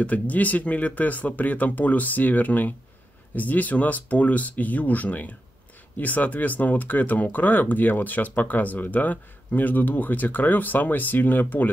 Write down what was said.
Это 10 миллитесла, при этом полюс северный. Здесь у нас полюс южный. И, соответственно, вот к этому краю, где я вот сейчас показываю, да, между двух этих краев самое сильное поле.